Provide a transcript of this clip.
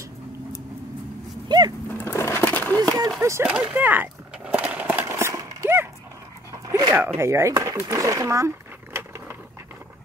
Here. You just gotta push it like that. Here. Here you go. Okay, you ready? Can you push it to Mom?